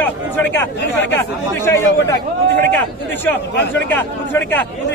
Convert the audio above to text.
2900 টাকা, 2900 টাকা, 2900, 2900 টাকা, 2900, 2900 টাকা, 2900 টাকা।